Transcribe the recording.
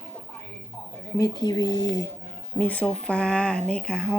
มีทีวี มีโซฟา นี่ค่ะห้อง